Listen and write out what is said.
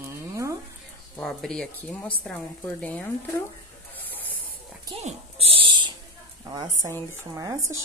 Vou abrir aqui e mostrar um por dentro. Tá quente. Olha lá, saindo fumaça.